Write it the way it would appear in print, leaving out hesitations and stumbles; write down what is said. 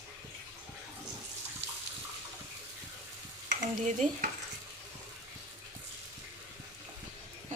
দিয়ে দিই।